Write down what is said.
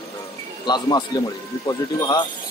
Plasma असल्यामुळे बी positive हा.